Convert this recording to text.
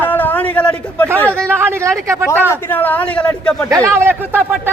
ஆணிகள் அடிக்கப்பட்டு, கால்களில் ஆணிகள் அடிக்கப்பட்டார். பாதத்தினால் ஆணிகள் அடிக்கப்பட்டு, விலாவிலே குத்தப்பட்டார்.